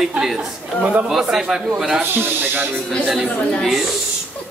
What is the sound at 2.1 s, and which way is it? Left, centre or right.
Speech, right.